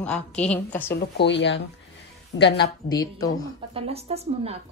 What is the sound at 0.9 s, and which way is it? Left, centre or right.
Speech, left.